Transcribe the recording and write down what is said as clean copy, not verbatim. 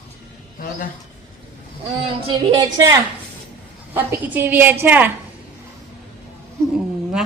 Tara na. Chibi acha. Happy ki chibi acha.